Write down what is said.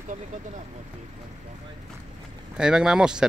Amikor, de nem volt vékonyka. Én meg már most.